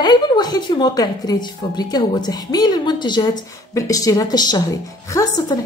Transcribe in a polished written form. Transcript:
العيب الوحيد في موقع كرياتيف فابريكا هو تحميل المنتجات بالاشتراك الشهري، خاصة.